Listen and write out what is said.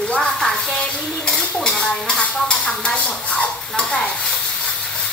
ว่าสาเกมิรินญี่ปุ่นอะไรนะคะ ก็มาทำได้หมดค่ะ แล้วแต่